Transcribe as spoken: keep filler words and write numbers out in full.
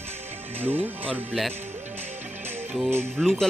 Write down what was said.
Blue और black. तो blue colour.